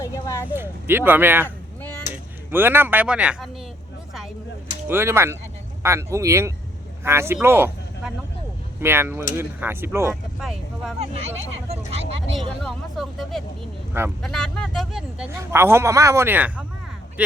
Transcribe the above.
อย่าว่าเด้อ ติดบ่แม่ แม่น มือนำไปบ่เนี่ย อันนี้มือใส่มือ มือจะบันอันอุ้งอิง50 โล บ้านน้องปู่ แม่นมืออื่น50 โล อาจจะไปเพราะว่ามันมีรถเขามาส่งอันนี้ก็น้องมาส่งแต่เว้นดีนี่ ครับ ขนาดมาแต่เว้นก็ยังบ่ ผ้าห่มเอามาบ่เนี่ย เอามา